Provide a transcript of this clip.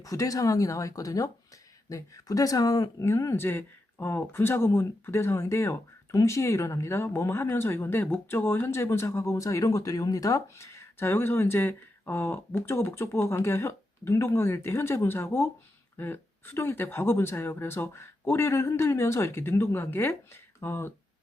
부대 상황이 나와 있거든요. 네, 부대 상황은 이제 분사구문 부대 상황인데요. 동시에 일어납니다. 뭐뭐 하면서 이건데 목적어, 현재 분사, 과거 분사 이런 것들이 옵니다. 자, 여기서 이제 목적어, 목적보어 관계가 능동관계일 때 현재 분사고 수동일 때 과거 분사예요. 그래서 꼬리를 흔들면서 이렇게 능동관계.